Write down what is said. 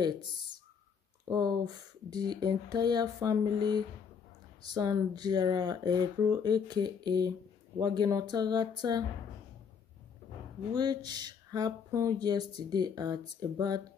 Of the entire family Sandra Ero, aka Wagenotagata, which happened yesterday at about.